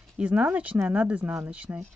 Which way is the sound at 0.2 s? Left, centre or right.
Right.